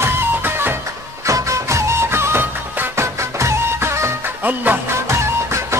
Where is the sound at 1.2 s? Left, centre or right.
Right.